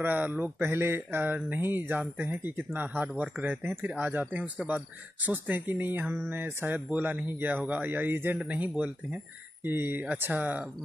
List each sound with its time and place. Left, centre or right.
0.0 s speech: centre
0.6 s speech: right
4.4 s speech: centre
4.7 s speech: right